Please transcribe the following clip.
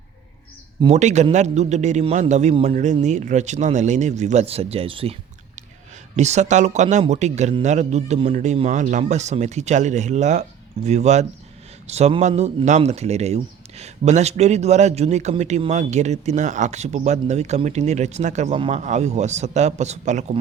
મોટી ગરનાર દૂધ ડેરીમાં નવી મંડળીની રચનાને લઈને વિવાદ સર્જાયો છે. ડીસા તાલુકાના મોટી ગરનાર દૂધ મંડળીમાં લાંબા સમયથી ચાલી રહેલા વિવાદ શમવાનું નામ નથી લઈ રહ્યું. બનાસ ડેરી દ્વારા જૂની કમિટીમાં ગેરરીતિના આક્ષેપો બાદ નવી કમિટીની રચના કરવામાં આવી હોવા છતાં પશુપાલકો.